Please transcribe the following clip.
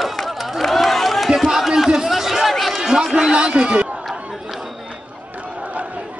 Department of Modern Languages.